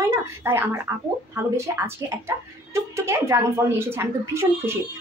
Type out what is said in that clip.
না, তাই আমার আপু ভালোবেসে আজকে একটা টুকটুকে ড্রাগন ফল নিয়ে এসেছে। আমি তো ভীষণ খুশি।